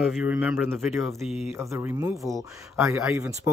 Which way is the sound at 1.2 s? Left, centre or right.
Left.